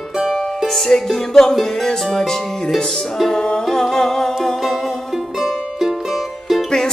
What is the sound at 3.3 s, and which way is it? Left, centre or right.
Music, left.